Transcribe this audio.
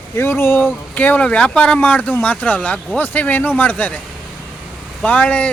ಇವರು ಕೇವಲ ವ್ಯಾಪಾರ ಮಾಡೋದು ಮಾತ್ರ ಅಲ್ಲ, ಗೋಸೇವೆಯೂ ಮಾಡ್ತಾರೆ. ಬಾಳೆ.